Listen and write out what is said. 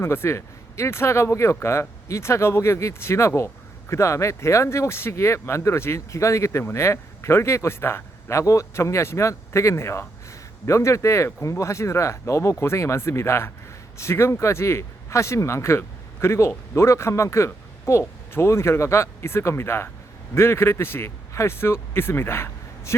것은 1차 갑오개혁과 2차 갑오개혁이 지나고 그 다음에 대한제국 시기에 만들어진 기관이기 때문에 별개의 것이다 라고 정리하시면 되겠네요. 명절 때 공부하시느라 너무 고생이 많습니다. 지금까지 하신 만큼 그리고 노력한 만큼 꼭 좋은 결과가 있을 겁니다. 늘 그랬듯이 할 수 있습니다.